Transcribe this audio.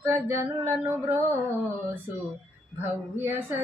జనులను బ్రోసు భవ్య.